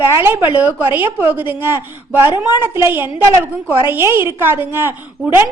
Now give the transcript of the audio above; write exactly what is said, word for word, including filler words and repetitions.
வேலை பளு குறைய போகுதுங்க. வருமானத்துல எந்த அளவுக்கும் குறையே இருக்காதுங்க. உடன்.